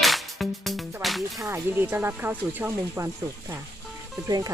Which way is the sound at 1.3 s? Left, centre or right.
Right.